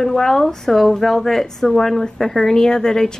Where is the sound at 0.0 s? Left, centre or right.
Centre.